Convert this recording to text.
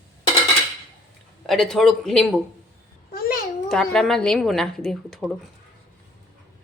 અને થોડુંક લીંબુ. તો આપણે આમાં લીંબુ નાખી દેવું થોડુંક.